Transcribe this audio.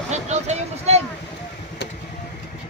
Shout out sa iyo, Muslim.